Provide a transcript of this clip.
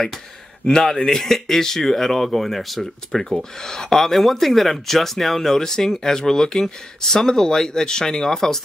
Not an issue at all going there, so it's pretty cool. And one thing that I'm just now noticing as we're looking, some of the light that's shining off, I was